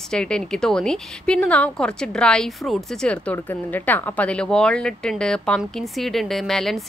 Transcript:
ആയിട്ട് എനിക്ക് തോന്നി. പിന്നെ നാം കുറച്ച് ഡ്രൈ ഫ്രൂട്ട്സ് ചേർത്ത് കൊടുക്കുന്നുണ്ട് കേട്ടോ. അപ്പോൾ അതിൽ വാൾനട്ട് ഉണ്ട്, പംകിൻ സീഡ് ഉണ്ട്, മെലൺ.